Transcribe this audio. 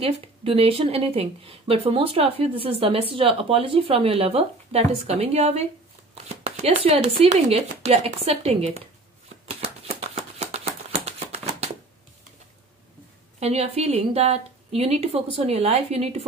Gift, donation, anything. But for most of you, this is the message or apology from your lover that is coming your way. Yes, you are receiving it, you are accepting it. And you are feeling that you need to focus on your life, you need to